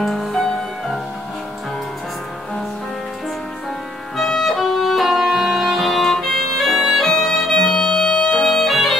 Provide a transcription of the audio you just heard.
(no speech)